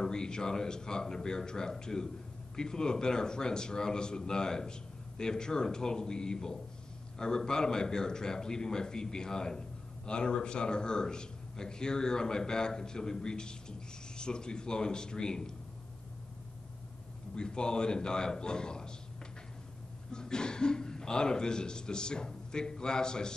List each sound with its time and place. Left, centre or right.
0.0 s a man's voice: centre
17.4 s a man's voice: centre
20.1 s speech: centre